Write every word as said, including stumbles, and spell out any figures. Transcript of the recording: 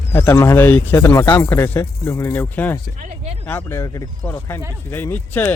અત્યારમાં હજાય ખેતરમાં કામ કરે છે, ડુંગળીને એવું ખેંચે છે. આપણે હવે ઘડીક પોરો ખાઈને પછી જઈ નીચે.